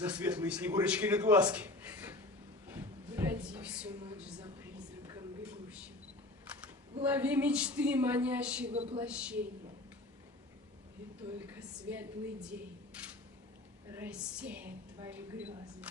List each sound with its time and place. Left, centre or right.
0.0 s a man's voice: centre
4.4 s a sound: centre
7.1 s a man's voice: centre
8.7 s speech: right
9.0 s a man's voice: centre
11.3 s a man's voice: centre